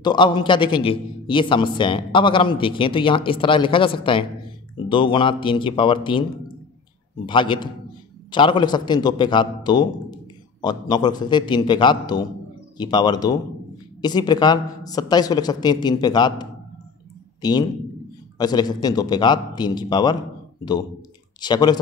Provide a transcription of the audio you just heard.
तो अब हम क्या देखेंगे, ये समस्या है। अब अगर हम देखें तो यहाँ इस तरह लिखा जा सकता है 2 गुणा 3 की पावर 3 भागित 4 को लिख सकते हैं 2 पे घात 2 और 9 को लिख सकते हैं 3 पे घात 2 की पावर 2। इसी प्रकार 27 को लिख सकते हैं 3 पे घात 3 और इसे लिख सकते हैं 2 पे घात 3 की पावर 2। 6 को लिख